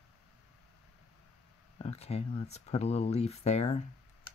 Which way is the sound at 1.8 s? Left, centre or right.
Centre.